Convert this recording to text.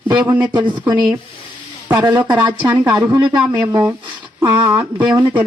దేవుణ్ణి తెలుసుకుని పరలోక రాజ్యానికి అర్హులుగా మేము దేవుణ్ణి.